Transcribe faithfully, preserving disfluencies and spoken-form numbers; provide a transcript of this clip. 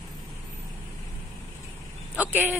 Oke.